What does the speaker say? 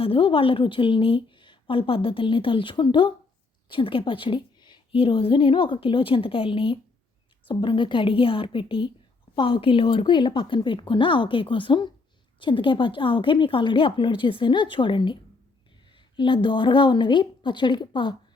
కాదు, వాళ్ళ రుచుల్ని వాళ్ళ పద్ధతుల్ని తలుచుకుంటూ చింతకాయ పచ్చడి. ఈరోజు నేను 1 కిలో చింతకాయల్ని శుభ్రంగా కడిగి ఆరపెట్టి పావు కిలో వరకు ఇలా పక్కన పెట్టుకున్న ఆవకాయ కోసం. చింతకాయ పచ్చడి ఆవకాయ మీకు ఆల్రెడీ అప్లోడ్ చేశాను, చూడండి. ఇలా దోరగా ఉన్నవి పచ్చడికి.